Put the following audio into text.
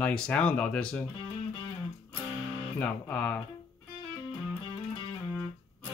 Nice sound though, this is. No.